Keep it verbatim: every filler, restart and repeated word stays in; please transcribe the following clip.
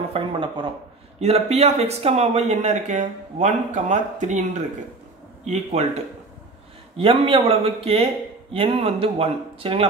Find பண்ண போகிறோம். இதில் P of X comma Y என்ன இருக்குது? ஒன் கமா த்ரீன்னு இருக்குது. Equal to M எவ்வளவு? கே, என் வந்து ஒன், சரிங்களா?